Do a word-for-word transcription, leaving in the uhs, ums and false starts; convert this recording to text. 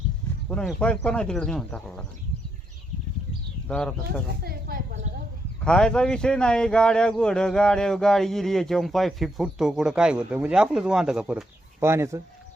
पुन्हा मी पाईप का नाही तिकडे नेऊन टाकला दारातच टाकला. खायचा विषय नाही, गाड्या गोड गाड्या गाडी गेली याच्यावर पाईप फुटतो कुठं काय होतं, म्हणजे आपलंच वांदा का परत पाण्याचं.